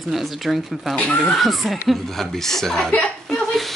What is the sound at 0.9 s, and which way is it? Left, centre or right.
Speech, centre.